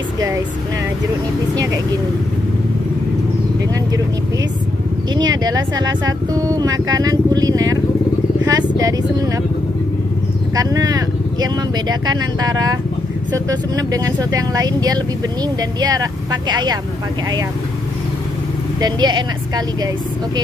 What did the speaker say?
Guys, nah jeruk nipisnya kayak gini. Dengan jeruk nipis, ini adalah salah satu makanan kuliner khas dari Sumenep. Karena yang membedakan antara soto Sumenep dengan soto yang lain, dia lebih bening dan dia pakai ayam. Dan dia enak sekali guys. Oke.